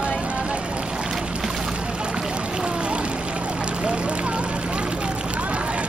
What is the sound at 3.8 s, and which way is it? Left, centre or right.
Vehicle, right.